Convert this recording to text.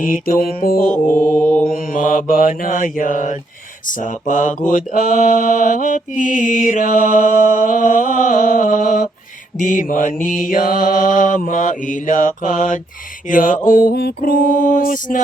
Itong Poong mabanayad sa pagod at hirap, di man niya mailakad yaong krus na.